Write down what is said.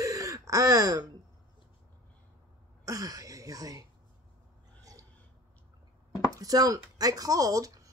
So I called.